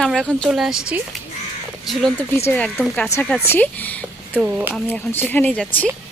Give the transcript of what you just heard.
আমরা এখন চলে আসছি ঝুলন্ত ব্রিজের একদম কাছাকাছি, তো আমি এখন সেখানেই যাচ্ছি।